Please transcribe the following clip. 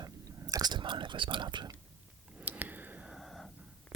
Ekstremalnych wyzwalaczy.